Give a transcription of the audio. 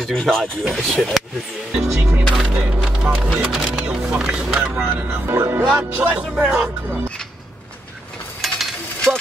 Do not do that shit ever again. She came out there. My player BB on fucking Lamron and I'm work. God bless America!